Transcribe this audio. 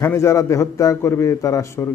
এখানে যারা দেহত্যাগ করবে তারা স্বর্গে।